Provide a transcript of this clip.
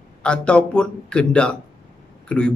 Ataupun kehendak kedua ibu.